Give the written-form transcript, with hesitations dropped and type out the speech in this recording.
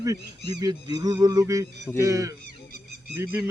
بی بی ضرور بولو گی کہ بی بی۔